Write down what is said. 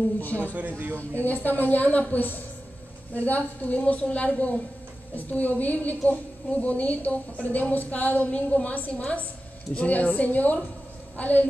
Aleluya. En esta mañana, pues, ¿verdad? Tuvimos un largo estudio bíblico, muy bonito. Aprendemos cada domingo más y más. Gloria al Señor. Aleluya.